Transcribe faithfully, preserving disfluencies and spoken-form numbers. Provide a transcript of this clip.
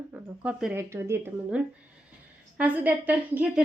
Copyright देतं म्हणून. असू द्यात, तर घेते.